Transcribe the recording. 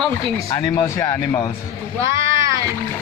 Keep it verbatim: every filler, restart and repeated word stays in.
Monkeys. Animals siya, animals. One.